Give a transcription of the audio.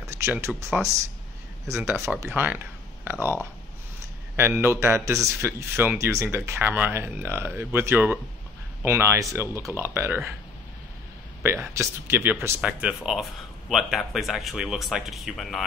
The Gen 2 Plus isn't that far behind at all. And note that this is filmed using the camera, and with your own eyes, it'll look a lot better. But yeah, just to give you a perspective of what that place actually looks like to the human eye.